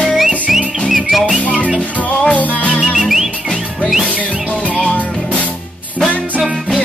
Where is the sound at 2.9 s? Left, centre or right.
Centre.